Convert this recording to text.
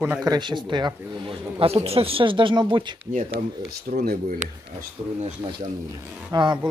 На криші стояв. Его можно А тут щось ще ж должно бути. Нет, там струны были, а струны ж натянули. А, були.